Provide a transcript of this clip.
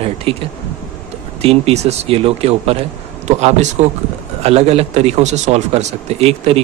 है, ठीक है, तीन पीसेस येलो के ऊपर है। तो आप इसको अलग अलग तरीक़ों से सॉल्व कर सकते हैं। एक तरीका।